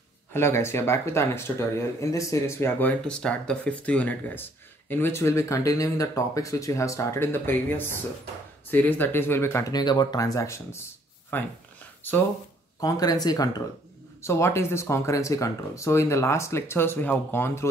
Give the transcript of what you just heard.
Hello guys, we are back with our next tutorial. In this series, we are going to start the fifth unit, guys, in which we'll be continuing the topics which we have started in the previous series, that is, we'll be continuing about transactions. Fine. So concurrency control. So what is this concurrency control? So in the last lectures, we have gone through